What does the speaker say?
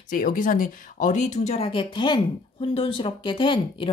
이제 여기서는 어리둥절하게 된, 혼돈스럽게 된 이런.